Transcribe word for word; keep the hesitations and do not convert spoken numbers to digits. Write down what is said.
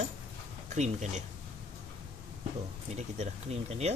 Creamkan dia. So, bila kita dah creamkan dia,